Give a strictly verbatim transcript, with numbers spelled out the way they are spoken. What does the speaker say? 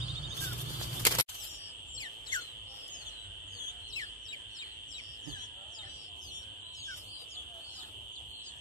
(no speech)